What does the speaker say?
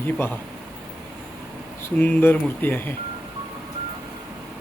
ही पहा, सुंदर मूर्ती आहे.